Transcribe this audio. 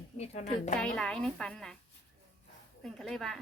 มีเท่านั้น ถือใจหลายในฝันนะ เพิ่นก็เลยว่า